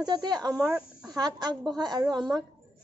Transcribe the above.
যাতে আমাৰ হাত আগবঢ়ায় আৰু আমাক।